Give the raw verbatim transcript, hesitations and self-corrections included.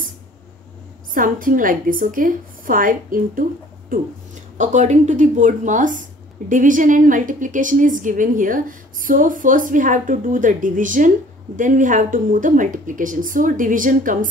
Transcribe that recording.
Something like this, okay? five into two. According to the BODMAS, division and multiplication is given here. So first we have to do the division, then we have to move the multiplication. So division comes.